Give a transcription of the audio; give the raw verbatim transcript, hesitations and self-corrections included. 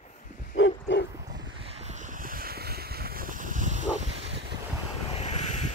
(no speech)